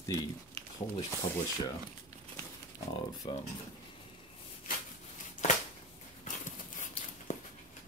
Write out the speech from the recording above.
The Polish publisher of